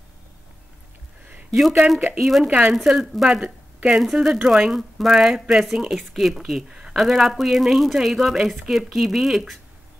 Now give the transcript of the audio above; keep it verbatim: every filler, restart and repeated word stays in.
You can even cancel by cancel the drawing by pressing escape key. अगर आपको ये नहीं चाहिए तो आप एस्केप की भी।